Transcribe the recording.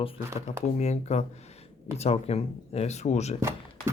Prostu jest taka półmiękka i całkiem służy.